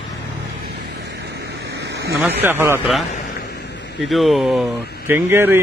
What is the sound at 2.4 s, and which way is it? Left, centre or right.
Speech, centre.